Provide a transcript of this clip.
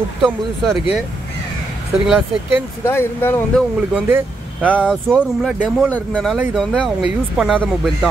புத்தம் புதுசாக இருக்குது, சரிங்களா? செகண்ட்ஸ் தான் இருந்தாலும் வந்து உங்களுக்கு வந்து ஷோரூமில் டெமோவில் இருந்தனால இதை வந்து அவங்க யூஸ் பண்ணாத மொபைல் தான்.